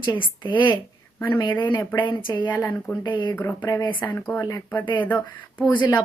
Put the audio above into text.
చేస్తే మనం ఏదైనా ఎప్పుడైనా చేయాలనుకుంటే ఏ గృహప్రవేశానికో లేకపోతే ఏదో పూజలు.